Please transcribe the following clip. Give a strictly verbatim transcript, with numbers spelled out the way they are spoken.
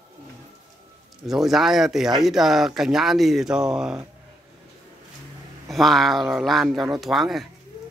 Rồi dãi tỉa ít cành nhãn đi để cho hoa lan cho nó thoáng này.